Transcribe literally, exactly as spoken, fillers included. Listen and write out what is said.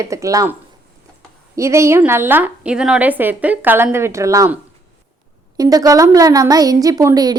சேர்த்துக்கலாம். இதையும் நல்லா இதனோட சேர்த்து கலந்து விட்டுறலாம். இந்த குழம்புல நம்ம இஞ்சி பூண்டு இடி.